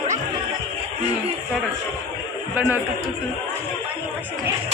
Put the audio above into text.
सोडा. बनवतो तसं.